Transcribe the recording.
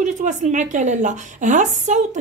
اللي تواصل معك لالا. ها الصوت.